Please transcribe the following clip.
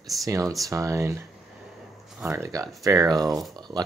Sealant's fine. Honor the God Pharaoh.